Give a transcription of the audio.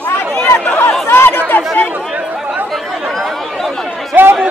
Maria do Rosário defende. Vamos!